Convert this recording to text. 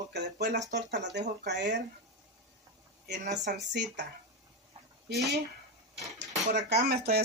Porque después las tortas las dejo caer en la salsita. Y por acá me estoy